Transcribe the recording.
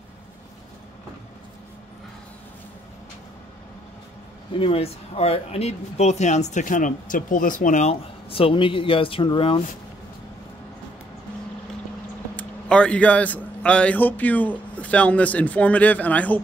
Anyways, all right, I need both hands to kind of to pull this one out. So let me get you guys turned around. All right, you guys, I hope you found this informative, and I hope